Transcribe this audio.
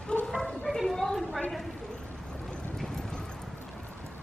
Freaking rolling right at the gate.